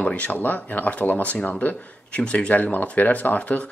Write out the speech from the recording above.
inşallah. Yəni artıqlaması ilandır. Kimsə 150 manat verərsə artıq.